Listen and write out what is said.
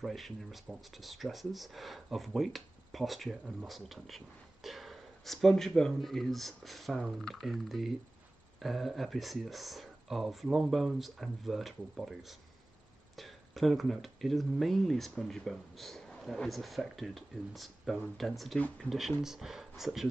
In response to stresses of weight, posture, and muscle tension. Spongy bone is found in the epiphysis of long bones and vertebral bodies. Clinical note, it is mainly spongy bones that is affected in bone density conditions such as